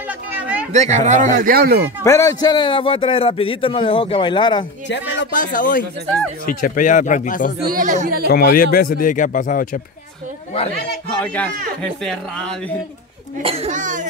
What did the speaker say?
Desgarraron al diablo. Pero el Chele la fue a traer rapidito, no dejó que bailara. Chepe lo pasa hoy. Sí, Chepe ya practicó. Como 10 veces dije que ha pasado Chepe. Oiga, ese radio.